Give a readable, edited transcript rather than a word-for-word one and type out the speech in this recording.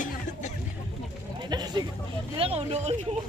Di na ko doon.